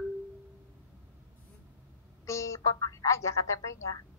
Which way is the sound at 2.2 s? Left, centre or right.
Left.